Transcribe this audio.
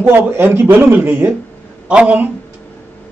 हमको अब n की वैल्यू मिल गई है। अब हम